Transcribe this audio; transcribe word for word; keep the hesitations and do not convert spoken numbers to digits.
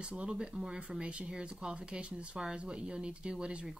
Just a little bit more information. Here's the qualifications as far as what you'll need to do, what is required.